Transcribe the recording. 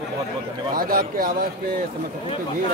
बहुत बहुत धन्यवाद। आज आपके आवास पे समर्थकों की भीड़।